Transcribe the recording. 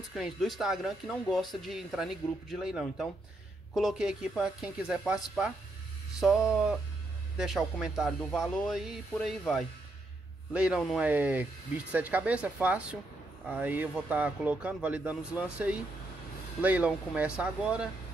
Clientes do Instagram que não gosta de entrar em grupo de leilão. Então, coloquei aqui para quem quiser participar, só deixar o comentário do valor e por aí vai. Leilão não é bicho de sete cabeças, é fácil. Aí eu vou estar colocando, validando os lances aí. Leilão começa agora.